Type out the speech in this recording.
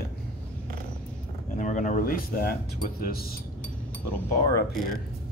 And then we're going to release that with this little bar up here.